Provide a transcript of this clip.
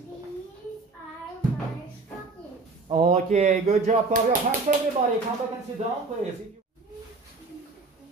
These are my stockings. Okay, good job. Clap your hands, everybody. Come back and sit down, please.